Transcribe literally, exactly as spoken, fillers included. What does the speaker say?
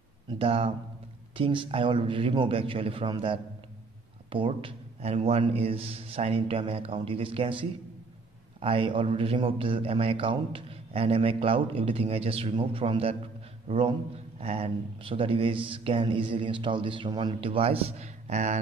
The things I already removed actually from that port, and one is sign into M I account. You guys can see I already removed the M I account and M I Cloud, everything I just removed from that ROM, and so that you guys can easily install this ROM on your device. And